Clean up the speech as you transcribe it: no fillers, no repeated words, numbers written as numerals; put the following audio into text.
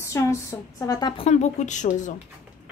Science. Ça va t'apprendre beaucoup de choses.